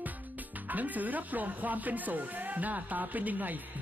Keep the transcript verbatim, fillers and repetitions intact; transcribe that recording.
หนังสือรับรองความเป็นโสด หน้าตาเป็นยังไง